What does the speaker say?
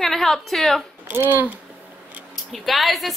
Gonna help too. You guys, this